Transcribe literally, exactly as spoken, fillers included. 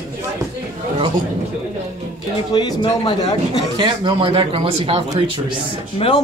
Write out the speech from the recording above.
No. Can you please mill my deck? I can't mill my deck unless you have creatures. Mill.